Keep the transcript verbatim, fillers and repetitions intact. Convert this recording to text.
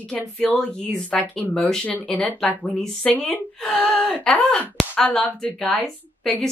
You can feel his like emotion in it, like when he's singing. Ah, I loved it, guys. Thank you.